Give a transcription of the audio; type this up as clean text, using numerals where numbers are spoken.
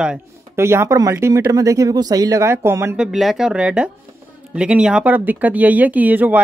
है। तो यहाँ पर मल्टीमीटर में देखिए बिल्कुल सही लगा है, कॉमन पे ब्लैक है और रेड है, लेकिन यहाँ पर अब दिक्कत यही है कि ये जो